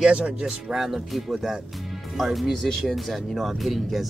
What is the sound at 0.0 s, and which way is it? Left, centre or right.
Speech, centre.